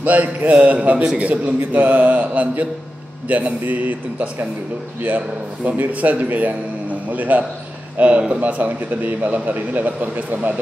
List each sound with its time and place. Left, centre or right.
0.0 s a man's voice: right